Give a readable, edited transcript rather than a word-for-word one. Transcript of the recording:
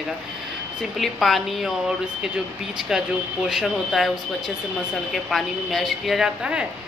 Simply पानी और उसके जो बीच का जो पोर्शन होता है उसको अच्छे से मसल के पानी में मैश किया जाता है।